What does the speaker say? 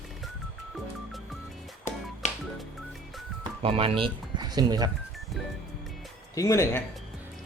ประมาณนี้ขึ้นมือครับ ทิ้งมือหนึ่งฮะ